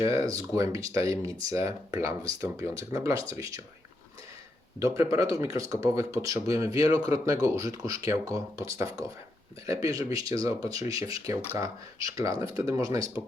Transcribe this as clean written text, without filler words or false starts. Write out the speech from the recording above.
Zgłębić tajemnicę plam występujących na blaszce liściowej. Do preparatów mikroskopowych potrzebujemy wielokrotnego użytku szkiełko podstawkowe. Najlepiej, żebyście zaopatrzyli się w szkiełka szklane, wtedy można je spokojnie.